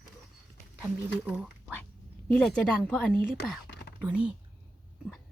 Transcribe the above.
ทำวิดีโอไว้นี่แหละจะดังเพราะอันนี้หรือเปล่า ดูนี่ มัน